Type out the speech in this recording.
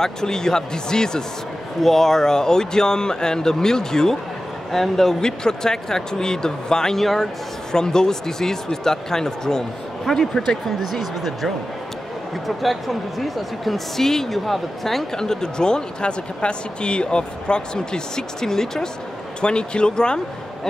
Actually, you have diseases who are oidium and mildew, and we protect actually the vineyards from those diseases with that kind of drone. How do you protect from disease with a drone? You protect from disease. As you can see, you have a tank under the drone. It has a capacity of approximately 16 liters, 20 kilogram.